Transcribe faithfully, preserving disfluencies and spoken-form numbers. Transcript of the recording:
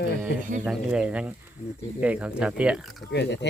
เออทั้งเอื้อยทั้ง เอื้อยของชาวเตี้ย เอื้อจะ